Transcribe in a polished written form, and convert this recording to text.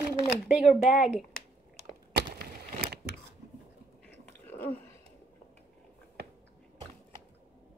Even a bigger bag.